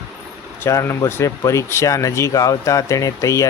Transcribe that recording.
4 number છે, પરીક્ષા નજીક આવતા તેણે તૈયારી.